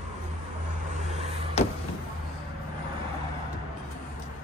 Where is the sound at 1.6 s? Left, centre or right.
Centre.